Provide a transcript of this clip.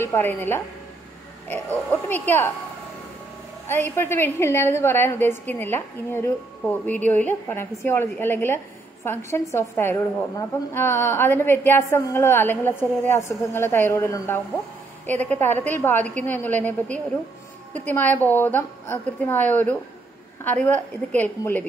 പറയുന്നില്ല. ഒട്ടുമിക്ക ഇപ്പോഴത്തെ വീഡിയോയിൽ ഞാനിത് പറയാൻ ഉദ്ദേശിക്കുന്നില്ല. ഇനിയൊരു വീഡിയോയിൽ പറയാം ഫിസിയോളജി അല്ലെങ്കിൽ functions of thyroid hormone. അപ്പം അതിൻ്റെ വ്യത്യാസങ്ങൾ അല്ലെങ്കിൽ ചെറിയ ചെറിയ അസുഖങ്ങൾ തൈറോയിഡിൽ ഉണ്ടാകുമ്പോൾ ഏതൊക്കെ തരത്തിൽ ബാധിക്കുന്നു എന്നുള്ളതിനെ പറ്റി ഒരു കൃത്യമായ ബോധം, കൃത്യമായ ഒരു അറിവ് ഇത് കേൾക്കുമ്പോൾ ലഭിക്കും.